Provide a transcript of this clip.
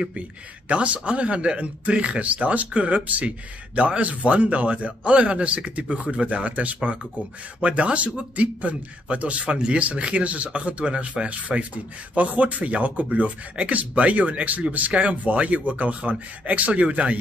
Daar's allerhande intriges, daar's korrupsie, daar is wandade, allerhande sulke tipe goed wat daar ter sprake kom. Maar daar's ook die punt wat ons van lees in Genesis 28 vers 15, waar God vir Jakob beloof, ek is by jou en ek sal jou beskerm waar jy ook al gaan. Ek sal jou na